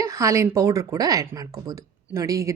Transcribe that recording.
ಹಾಲಿನ ಪೌಡ್ರ್ ಕೂಡ ಆ್ಯಡ್ ಮಾಡ್ಕೋಬೋದು. ನೋಡಿ, ಈಗ.